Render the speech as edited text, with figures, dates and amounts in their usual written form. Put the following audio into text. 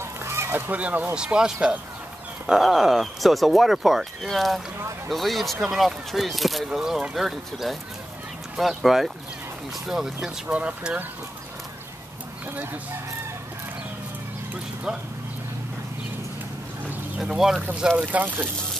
I put in a little splash pad. Ah, so it's a water park. Yeah, the leaves coming off the trees have made it a little dirty today. But you still, the kids run up here and they just push the button and the water comes out of the concrete.